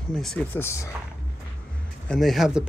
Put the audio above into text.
Let me see if this, and they have the